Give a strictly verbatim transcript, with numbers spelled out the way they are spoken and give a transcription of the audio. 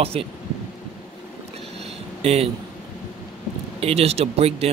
And it is the breakdown.